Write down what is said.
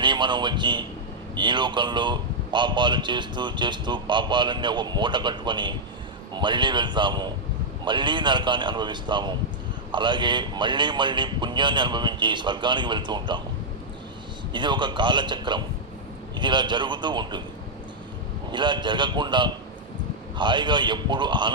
మనం వచ్చి ఈ లోకంలో పాపాలు చేస్తూ చేస్తూ పాపాలన్నీ ఒక మూట కట్టుకొని మళ్ళీ వెళ్తాము, మళ్ళీ నరకాన్ని అనుభవిస్తాము. అలాగే మళ్ళీ మళ్ళీ పుణ్యాన్ని అనుభవించి స్వర్గానికి వెళ్తూ ఉంటాము. ఇది ఒక కాలచక్రం. ఇది ఇలా జరుగుతూ ఉంటుంది. ఇలా జరగకుండా హాయిగా ఎప్పుడు.